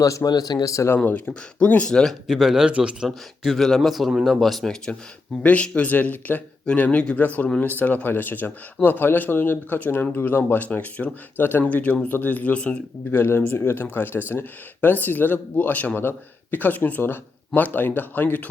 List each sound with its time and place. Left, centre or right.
0.0 s speech: left
0.9 s speech: left
2.2 s a man's voice: centre
3.1 s speech: centre
13.1 s speech: left